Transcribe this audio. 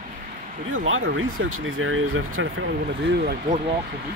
We did a lot of research in these areas and trying to figure out what we want to do, like boardwalks or beach.